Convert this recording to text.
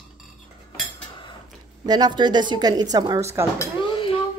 Then after this, you can eat some arroz caldo. No.